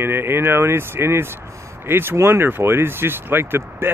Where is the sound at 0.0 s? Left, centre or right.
Right.